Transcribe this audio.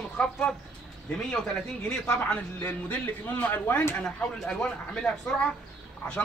متخفض ل 130 جنيه. طبعا الموديل في منه ألوان، أنا هحاول الألوان اعملها بسرعة عشان.